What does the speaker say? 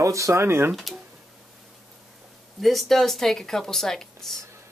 Let's sign in. This does take a couple seconds.